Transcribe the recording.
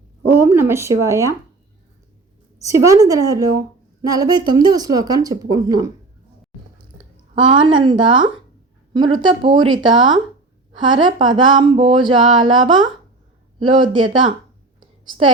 ఓం నమ శివాయ. శివానందలహరిలో 49వ శ్లోకాన్ని చెప్పుకుంటున్నాం. ఆనంద మృతపూరిత హర పదాంబోజాలవ లోద్యత.